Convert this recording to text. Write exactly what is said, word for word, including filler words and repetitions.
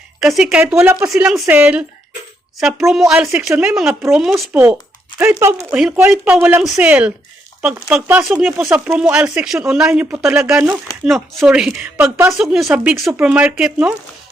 Kasi kahit wala pa silang sale, sa promo aisle section may mga promos po. Kahit pa, kahit pa walang sale. Pag, pagpasok niyo po sa promo aisle section, unahin niyo po talaga, no? No, sorry. Pagpasok niyo sa big supermarket, no?